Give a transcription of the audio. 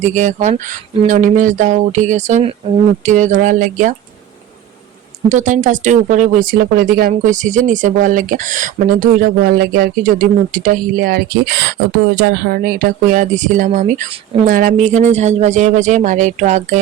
এদিকে এখন অনিমেষ দাও উঠে গেছেন মূর্তিরে ধরার লাগিয়া। তো তাই ফার্স্টে উপরে বইছিল, পরে দিকে আমি কইছি যে নিচে বয়ার লাগিয়া, মানে ধইরা বয়ার লাগিয়া আর কি, যদি মূর্তিটা হিলে আর কি। তো যার কারণে এটা কইয়া দিছিলাম আমি। আর আমি এখানে ঝাঁঝ বাজিয়ে বাজিয়ে মারে একটু আগে।